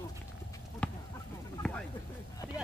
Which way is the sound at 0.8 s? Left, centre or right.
Centre.